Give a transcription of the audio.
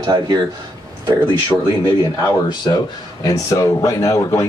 Tide here fairly shortly, maybe an hour or so. And so right now we're going